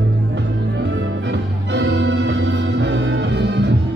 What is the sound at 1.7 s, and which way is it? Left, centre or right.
Music, right.